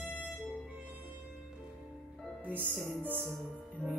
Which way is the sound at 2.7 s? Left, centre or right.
Left.